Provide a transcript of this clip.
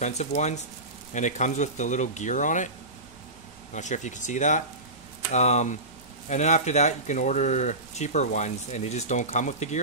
Expensive ones, and it comes with the little gear on it. Not sure if you can see that. And then after that, you can order cheaper ones, and they just don't come with the gear.